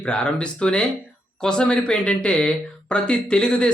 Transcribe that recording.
ప్రారంభిస్తూనే కొసమెరుపు ఏంటంటే ప్రతి తెలుగుదేశం.